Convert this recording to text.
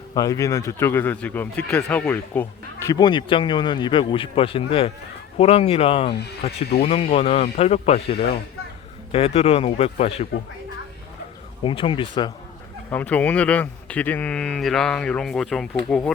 아이비는 저쪽에서 지금 티켓 사고 있고, 기본 입장료는 250밧인데 호랑이랑 같이 노는 거는 800밧이래요. 애들은 500밧이고 엄청 비싸요. 아무튼 오늘은 기린이랑 이런 거 좀 보고.